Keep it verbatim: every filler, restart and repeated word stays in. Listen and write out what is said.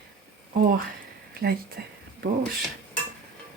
О, гляньте, боже.